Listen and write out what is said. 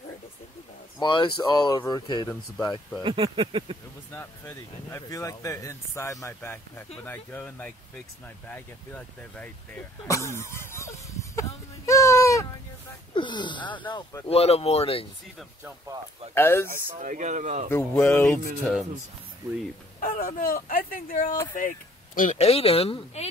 Mice all over Caden's backpack. It was not pretty. I feel like they're inside my backpack. When I go and like fix my bag, I feel like they're right there. How many are on your backpack? I don't know, but what a morning. See them jump off. Like, as I got about the world turns. Sleep. I don't know. I think they're all fake. And Aiden.